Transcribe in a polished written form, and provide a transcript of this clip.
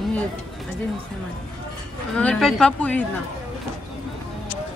Нет, один не снимай. На 0,5 папу видно.